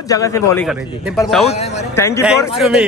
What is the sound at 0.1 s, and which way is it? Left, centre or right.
A man's voice, centre.